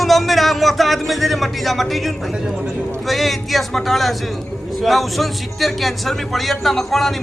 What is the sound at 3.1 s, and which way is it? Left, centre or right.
A man's voice, centre.